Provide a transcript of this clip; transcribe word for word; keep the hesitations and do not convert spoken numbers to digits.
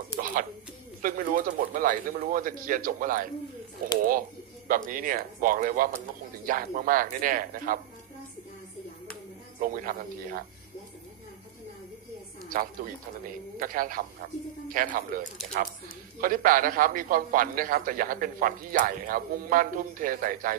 ก่อน ซึ่งไม่รู้ว่าจะหมดเมื่อไหร่ ซึ่งไม่รู้ว่าจะเคลียร์จบเมื่อไหร่ โอ้โห แบบนี้เนี่ยบอกเลยว่ามันก็คงจะยากมากๆแน่ๆนะครับ ลงมือทำทันทีฮะ just do it เท่านั้นเอง ก็แค่ทำครับ แค่ทำเลยนะครับ ข้อที่ แปด นะครับ มีความฝันนะครับ แต่อยากให้เป็นฝันที่ใหญ่นะครับ มุ่งมั่นทุ่มเทใส่ใจ